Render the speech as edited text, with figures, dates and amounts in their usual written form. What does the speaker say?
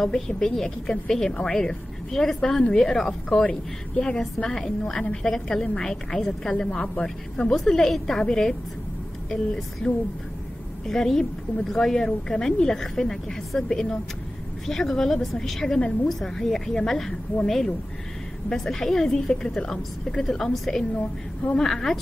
لو بيحبني أكيد كان فهم أو عرف. مفيش حاجة اسمها انه يقرا أفكاري، في حاجة اسمها انه أنا محتاجه اتكلم معاك، عايزه اتكلم واعبر. فنبص نلاقي التعبيرات، الأسلوب غريب ومتغير، وكمان يلخفنك، يحسسك بانه في حاجة غلط بس مفيش حاجة ملموسة، هي مالها، هو ماله. بس الحقيقة دي فكرة القمص، فكرة القمص انه هو ما قعدش.